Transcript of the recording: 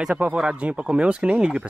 Mais apavoradinhos pra comer, uns que nem ligam pra